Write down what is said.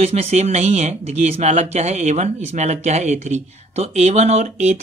इसमें सेम नहीं है, देखिए इसमें अलग क्या है A1, इसमें अलग क्या है A3। तो A1 और A3।